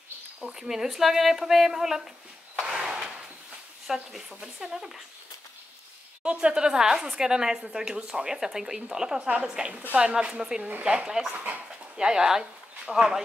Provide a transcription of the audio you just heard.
Och min huslagare är på VM i Holland. Så att vi får väl se när det blir. Fortsätter det så här så ska denna hästen stå i grushage, för jag tänker inte hålla på så här. Det ska inte ta en halvtimme att få in en jäkla häst. Ja, jag är arg. Och har.